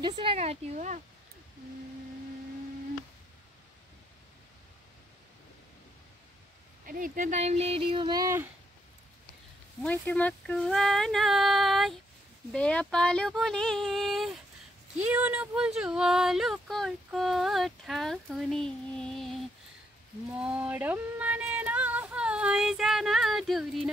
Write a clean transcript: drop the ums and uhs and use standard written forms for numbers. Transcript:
दूसरा गाती हूँ। अरे इतना टाइम ले रही हूँ मैं। মই তোমাক কোৱা নাই বেয়া পালো বুলি, কিয়নো ভুল যোৱা লোকৰ কথা শুনি। মৰম মানে নহয় জানা দূৰি।